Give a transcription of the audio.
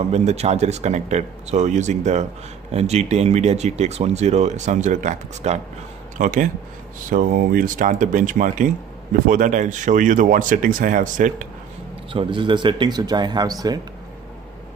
When the charger is connected. So using the NVIDIA GTX 1070 graphics card. Okay, so we'll start the benchmarking. Before that, I'll show you the what settings I have set. So this is the settings which I have set.